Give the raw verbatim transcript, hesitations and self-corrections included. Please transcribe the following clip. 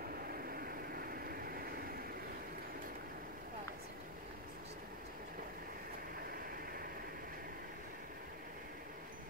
Right, let's have a look. Just going to push.